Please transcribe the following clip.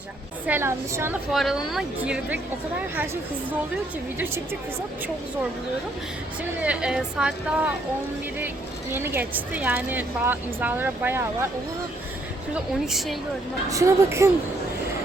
Selam, biz şu anda fuar alanına girdik. O kadar her şey hızlı oluyor ki video çekecek fırsat çok zor buluyorum. Şimdi saat daha 11'i yeni geçti. Yani daha imzalara bayağı var. Oha, şurada 12 şey gördüm. Şuna bakın.